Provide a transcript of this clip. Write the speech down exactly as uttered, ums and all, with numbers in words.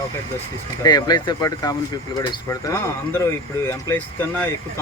Chocolate dosa తీసుకుంటారు. అంటే ఎంప్లాయీస్తో పాటు కామన్ పీపుల్ కూడా ఇష్టపడతారు. ఆ, అందరూ ఇప్పుడు ఎంప్లాయీస్ కన్నా ఎక్కువ.